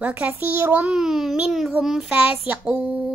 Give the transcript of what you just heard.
وكثير منهم فاسقون.